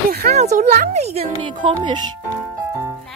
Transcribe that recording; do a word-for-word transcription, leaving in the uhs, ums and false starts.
Die Haare so lang irgendwie komisch.